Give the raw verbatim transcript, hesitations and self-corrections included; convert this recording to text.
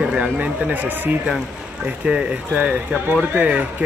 Que realmente necesitan este, este, este aporte es que